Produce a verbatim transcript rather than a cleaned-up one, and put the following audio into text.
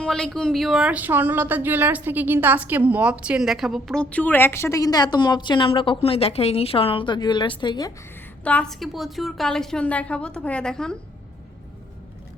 আলাইকুম ভিউয়ার, স্বর্ণলতা জুয়েলার্স থেকে কিন্তু আজকে মপ চেন দেখাবো প্রচুর একসাথে। কিন্তু এত মপ চেন আমরা কখনোই দেখাইনি স্বর্ণলতা জুয়েলার্স থেকে। তো আজকে প্রচুর কালেকশন দেখাবো। তো ভাইয়া, দেখান।